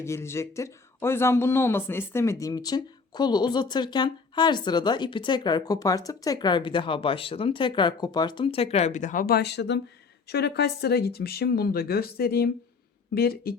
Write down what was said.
Gelecektir. O yüzden bunun olmasını istemediğim için kolu uzatırken her sırada ipi tekrar kopartıp tekrar bir daha başladım. Tekrar koparttım, tekrar bir daha başladım. Şöyle kaç sıra gitmişim bunu da göstereyim. 1, 2,